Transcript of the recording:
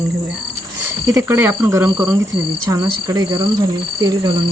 घेऊया. इथे कढई आपण गरम करून घेतलेली, छान अशी कढई गरम झाली, तेल घालून.